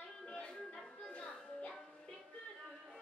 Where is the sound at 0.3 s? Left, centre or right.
Left.